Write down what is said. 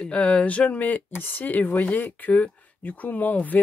Je le mets ici et vous voyez que du coup, moi, on verra.